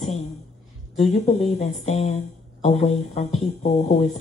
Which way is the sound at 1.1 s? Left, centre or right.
Left.